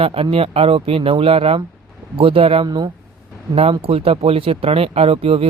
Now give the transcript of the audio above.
અન્ય આરોપી નવલારામ ગોદારામનું નામ ખુલતા પોલીસે ત્રણેય આરોપીઓ.